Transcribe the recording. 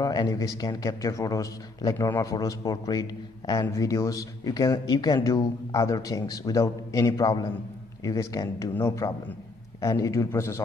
And you guys can capture photos like normal photos, portrait and videos. You can do other things without any problem. You guys can do no problem, and it will process.